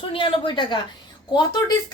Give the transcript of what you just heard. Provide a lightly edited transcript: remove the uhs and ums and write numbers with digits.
99 টাকা। কত।